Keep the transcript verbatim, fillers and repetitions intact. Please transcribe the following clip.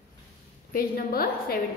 Page number seventy.